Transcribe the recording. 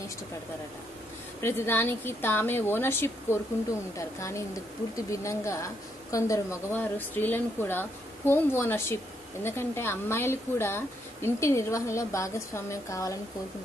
ఇష్టపడతారట. ప్రతిదానికి తామే ఓనర్షిప్ కోరుకుంటూ ఉంటారు. కానీ ఇందుకు పూర్తి భిన్నంగా కొందరు మగవారు స్త్రీలను కూడా హోమ్ ఓనర్షిప్, ఎందుకంటే అమ్మాయిలు కూడా ఇంటి నిర్వహణలో భాగస్వామ్యం కావాలని కోరుకుంటారు.